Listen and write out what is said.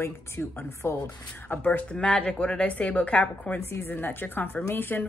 To unfold. A burst of magic. What did I say about Capricorn season? That's your confirmation.